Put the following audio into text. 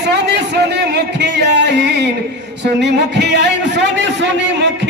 सुनी सुनी मुखियाइन, सुनी मुखियाइन, सुनी सुनी मुखिया।